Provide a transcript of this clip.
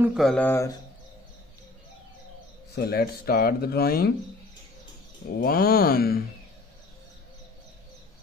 Color. So let's start the drawing. 1.